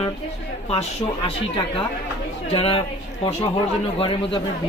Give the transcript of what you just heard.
580 টাকা। যারা ফর্সা হওয়ার জন্য ঘরের মধ্যে আপনার।